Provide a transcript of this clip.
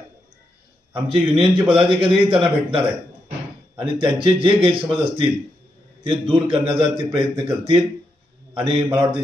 आमचे युनियनचे पदाधिकारीही त्यांना भेटणार आहेत आणि त्यांचे जे गैरसमज असतील ते दूर करण्याचा ते प्रयत्न करतील. आणि मला वाटतं.